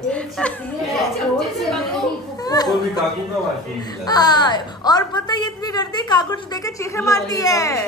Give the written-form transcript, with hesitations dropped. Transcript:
उसको भी काकू का वॉशरूम मिला। हाँ, और पता है ये इतनी डरती है, काकू देख के चीखें मारती है।